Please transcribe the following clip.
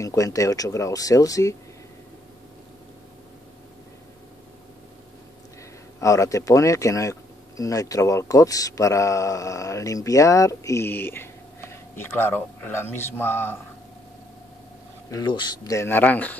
58 grados Celsius. Ahora te pone que no hay trouble codes para limpiar y claro, la misma luz de naranja.